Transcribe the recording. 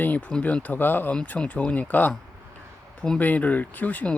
분변터가 엄청 좋으니까 붐뱅이를 키우시는.